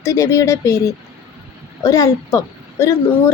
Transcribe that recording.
മുത്തുനബിയുടെ പേരിൽ ഒരല്പം ഒരു 100.